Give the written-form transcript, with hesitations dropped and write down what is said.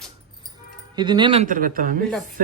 ಇದನ್ನೇನಂತಾರೆ ಗೊತ್ತಾ ಮಮ್ಮಿ?